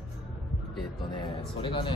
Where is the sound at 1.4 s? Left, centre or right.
Left.